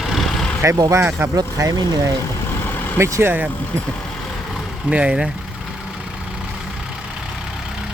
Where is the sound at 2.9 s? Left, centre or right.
Right.